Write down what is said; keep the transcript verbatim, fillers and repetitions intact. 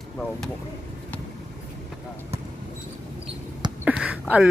Ang